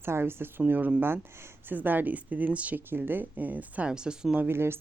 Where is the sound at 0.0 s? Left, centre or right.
Right.